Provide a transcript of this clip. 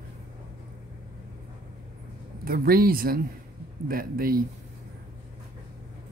The reason that the